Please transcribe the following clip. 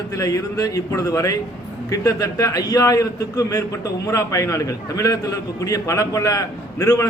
இருந்து இப்பொழுது வரை கிட்டத்தட்ட 5000க்கும் மேற்பட்ட உம்ரா பயனாளிகள் தமிழகத்தில் இருக்கக்கூடிய பல பல நிறுவன.